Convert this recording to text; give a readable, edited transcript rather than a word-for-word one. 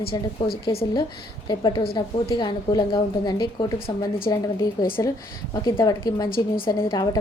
కేసుల్లో రేపటి రోజున పూర్తిగా అనుకూలంగా ఉంటుందండి. కోర్టుకు సంబంధించినటువంటి కేసులు మాకు ఇంతవరకు మంచి న్యూస్ అనేది రావటం.